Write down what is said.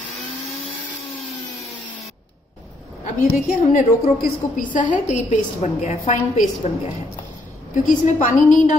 अब ये देखिए हमने रोक रोक के इसको पीसा है तो ये पेस्ट बन गया है, फाइन पेस्ट बन गया है। क्योंकि इसमें पानी नहीं डाला।